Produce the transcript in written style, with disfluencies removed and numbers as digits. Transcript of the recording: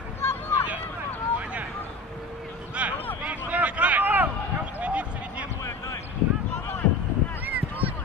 Ваня, туда, играй. Иди в середину.